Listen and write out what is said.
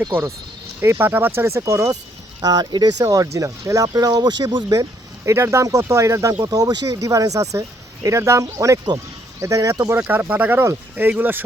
করস, এই পাটা বাচ্চা রয়েছে করস, আর এটা হচ্ছে অরিজিনাল। তাহলে আপনারা অবশ্যই বুঝবেন এটার দাম কত, এটার দাম কত, অবশ্যই ডিফারেন্স আছে। এটার দাম অনেক কম। এটা এত বড় পাটা গারল, এইগুলো।